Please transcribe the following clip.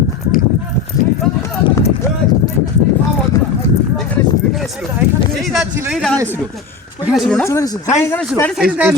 এখানে ছিল না? হ্যাঁ, এখানে ছিল।